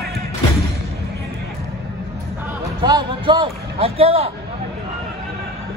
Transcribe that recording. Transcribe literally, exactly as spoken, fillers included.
Good try, good try. Ahí queda.